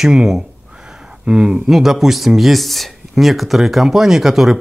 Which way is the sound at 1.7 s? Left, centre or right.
Centre.